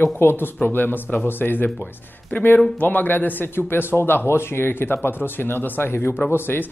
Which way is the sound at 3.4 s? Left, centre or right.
Left.